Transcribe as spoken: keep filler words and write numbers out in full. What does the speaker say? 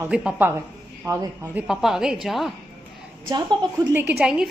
आ गए पापा, आ गए, आ गए, आ गए पापा, आ गए। जा जा, पापा खुद लेके जाएंगे।